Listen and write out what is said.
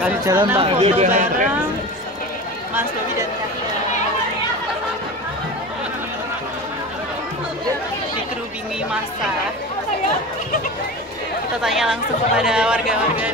Jalan, Pak. Foto bareng Mas Bobby dan Kahiyang dikerubungi massa. Kita tanya langsung kepada warga-warga.